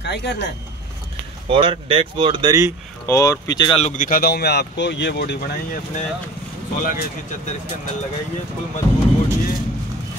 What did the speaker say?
काय करना है? और डेस्क बोर्ड दरी और पीछे का लुक दिखाता हूँ मैं आपको। ये बॉडी बनाई है अपने 16 गेज की चद्दर इसके अंदर लगाई है, फुल मजबूत बॉडी है।